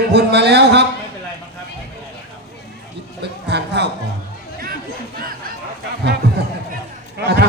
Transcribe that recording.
พลมาแล้วครับ ไปทานข้าวก่อน ครับ